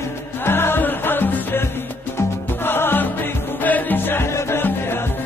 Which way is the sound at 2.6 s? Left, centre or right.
Left.